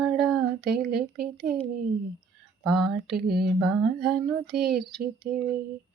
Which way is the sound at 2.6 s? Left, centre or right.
Centre.